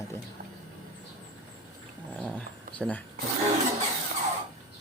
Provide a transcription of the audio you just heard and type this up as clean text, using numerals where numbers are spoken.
Natin. Sana?